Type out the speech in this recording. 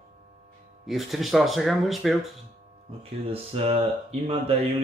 Heeft in Stasegem gespeeld. Oké, dus iemand dat jullie.